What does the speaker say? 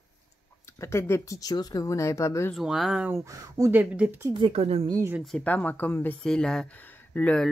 Peut-être des petites choses que vous n'avez pas besoin ou des petites économies, je ne sais pas, moi, comme c'est le